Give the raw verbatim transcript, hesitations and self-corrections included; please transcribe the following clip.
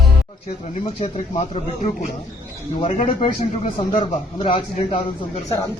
ಕ್ಷೇತ್ರ ನಿಮ್ಮ ಕ್ಷೇತ್ರಕ್ಕೆ ಮಾತ್ರ ಬಿಟ್ಟರು ಕೂಡ ಈ ಹೊರಗಡೆ ಪೇಷಂಟ್ಗಳ ಸಂದರ್ಭ ಅಂದ್ರೆ ಆಕ್ಸಿಡೆಂಟ್ ಆದ ಸಂದರ್ಭ.